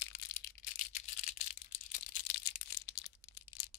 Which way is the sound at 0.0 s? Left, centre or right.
Left.